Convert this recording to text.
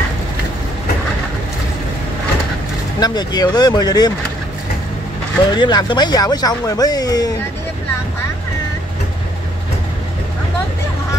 5 giờ chiều tới 10 giờ đêm. 10 đêm làm tới mấy giờ mới xong rồi mới. Giờ đêm là khoảng 4 tiếng đồng hồ.